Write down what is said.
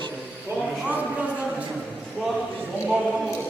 Şu an bombardıman.